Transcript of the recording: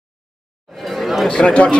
Can I talk to